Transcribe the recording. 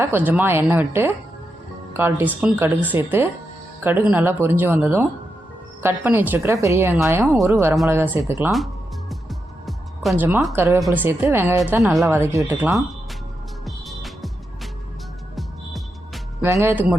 கொஞ்சமாக எண்ணெய் விட்டு 1/4 டீஸ்பூன் கடுகு சேர்த்து கடுகு நல்லா பொரிஞ்சு வந்ததும் கட் பண்ணி வச்சுருக்கிற பெரிய வெங்காயம் ஒரு வரமிளகாய் சேர்த்துக்கலாம். கொஞ்சமாக கருவேப்பிலை சேர்த்து வெங்காயத்தை நல்லா வதக்கி விட்டுக்கலாம். வெங்காயத்துக்கு மட்டும்.